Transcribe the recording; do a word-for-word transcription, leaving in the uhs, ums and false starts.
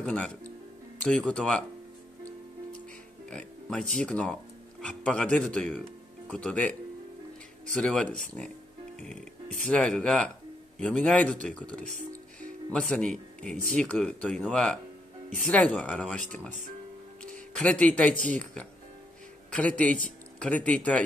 くなるということは、まあ、イチジクの葉っぱが出るということで、それはですね、イスラエルがよみがえるということです。まさにイチジクというのはイスラエルを表しています。枯れていたイチジクが、枯れてい、枯れていた。